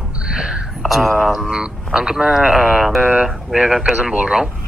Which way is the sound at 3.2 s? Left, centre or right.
Centre.